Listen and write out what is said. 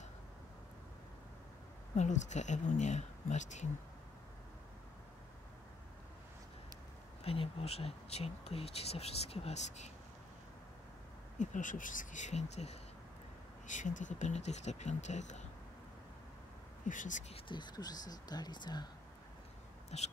Malutka Ewunia Martin. Panie Boże, dziękuję Ci za wszystkie łaski i proszę wszystkich świętych i świętego Benedykta V i wszystkich tych, którzy zostali za nasz.